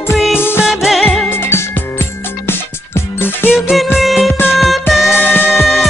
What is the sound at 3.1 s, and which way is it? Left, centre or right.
Music, left.